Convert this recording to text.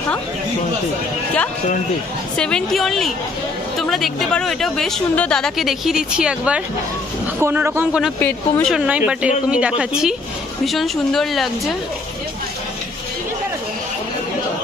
হ্যাঁ, ক্যা 70 অনলি। তোমরা দেখতে পারো, এটাও বেশ সুন্দর। দাদাকে দেখিয়ে দিচ্ছি একবার, কোনো রকম কোনো পেড প্রমোশন নয়, বাট এরকমই দেখাচ্ছি, ভীষণ সুন্দর লাগছে।